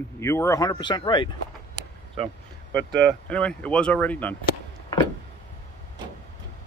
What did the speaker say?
You were 100% right. So, but anyway, it was already done.